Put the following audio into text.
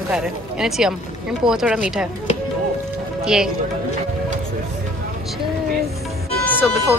खा रहे हैं and it's yum. And poha थोड़ा मीठा है। ये. Cheers. So before